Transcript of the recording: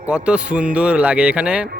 কত সুন্দর লাগে এখানে।